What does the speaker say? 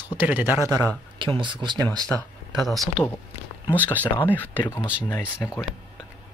ホテルでダラダラ今日も過ごしてました。ただ外、もしかしたら雨降ってるかもしれないですね、これ。